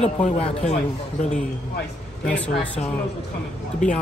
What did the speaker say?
To the point where I couldn't really wrestle. So to be